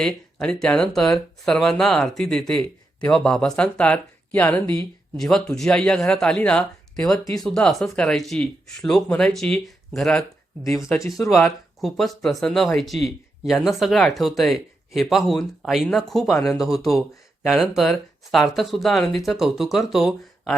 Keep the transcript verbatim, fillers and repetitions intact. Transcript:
आणि त्यानंतर सर्वांना आरती देते. तेव्हा बाबा सांगतात की आनंदी, जेव्हा तुझी आई या घरात आली ना तेव्हा ती सुद्धा असंच करायची, श्लोक म्हणायची, घरात दिवसाची सुरुवात खूपच प्रसन्न व्हायची. यांना सगळं आठवतंय हे पाहून आईंना खूप आनंद होतो. त्यानंतर सार्थक सुद्धा आनंदीचं कौतुक करतो.